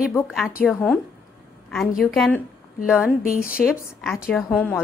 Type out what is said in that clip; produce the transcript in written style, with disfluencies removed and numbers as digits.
Book at your home and you can learn these shapes at your home also.